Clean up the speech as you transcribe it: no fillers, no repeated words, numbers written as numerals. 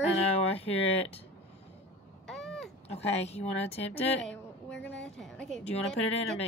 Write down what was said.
I know, I hear it. Okay, you want to attempt it? Okay, we're gonna attempt. Okay. Do you want to put it in or me?